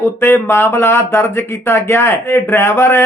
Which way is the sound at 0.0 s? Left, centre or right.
Left.